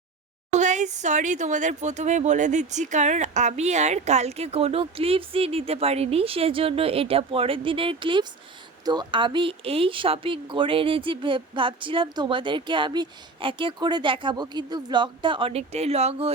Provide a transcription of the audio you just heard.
Guys sorry, তোমাদের প্রথমে বলে দিচ্ছি, কারণ আমি আর কালকে কোনো ক্লিপসই নিতে পারিনি, সেজন্য এটা পরের দিনের ক্লিপস। তো আমি এই শপিং করে এনেছি, ভাবছিলাম তোমাদেরকে আমি এক এক করে দেখাবো, কিন্তু ব্লগটা অনেকটাই লং হয়ে।